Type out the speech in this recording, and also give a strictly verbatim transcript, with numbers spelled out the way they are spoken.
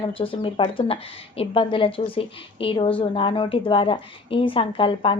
చూసి, మీరు పడుతున్న ఇబ్బందులను చూసి ఈరోజు నా నోటి ద్వారా ఈ సంకల్పాన్ని.